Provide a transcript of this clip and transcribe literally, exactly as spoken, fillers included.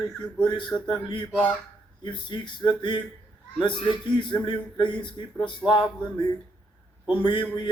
Бориса та Гліба і всіх святих на святій землі українській прославлених, помилує.